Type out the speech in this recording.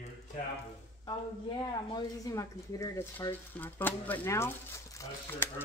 Your tablet. Oh yeah, I'm always using my computer to charge my phone, but now That's your.